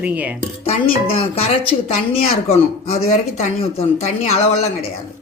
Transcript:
தண்ணி கரைச்சி தண்ணியாக இருக்கணும். அது வரைக்கும் தண்ணி ஊற்றணும். தண்ணி அளவெல்லாம் கிடையாது.